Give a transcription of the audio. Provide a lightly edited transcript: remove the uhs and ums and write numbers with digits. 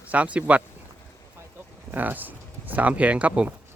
30 วัตต์ สามแผงครับผม